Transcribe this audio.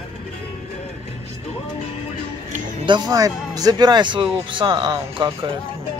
Давай, забирай своего пса. А, он какает.